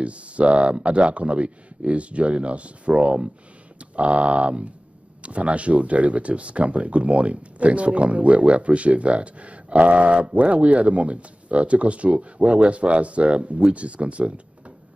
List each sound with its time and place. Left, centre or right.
0.0 s speech: right